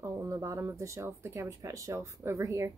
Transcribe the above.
On the bottom of the shelf, the Cabbage Patch shelf over here.